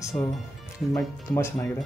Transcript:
So ಈ mic ತುಂಬ ಚೆನ್ನಾಗಿದೆ.